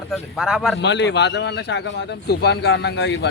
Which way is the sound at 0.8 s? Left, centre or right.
Left.